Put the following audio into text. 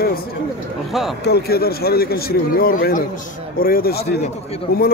رخا. كان الكيدار شحال هادي كنشريوه 140,000 ورياضة جديدة. وما.